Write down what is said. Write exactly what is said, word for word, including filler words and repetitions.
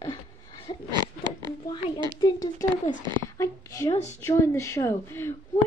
Why? I didn't deserve this. I just joined the show. What?